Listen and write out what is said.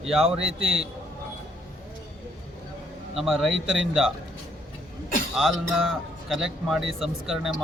ಯಾವ ರೀತಿ ನಮ್ಮ ರೈತರಿಂದ ಹಾಲನ್ನ ಕಲೆಕ್ಟ್ ಮಾಡಿ ಸಂಸ್ಕರಣೆ.